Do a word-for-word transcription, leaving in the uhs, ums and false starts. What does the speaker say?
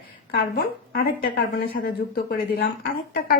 Carbon আরেকটা কার্বনের সাথে যুক্ত করে দিলাম, আরেকটা।